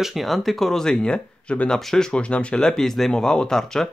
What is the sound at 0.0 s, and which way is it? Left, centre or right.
Speech, centre.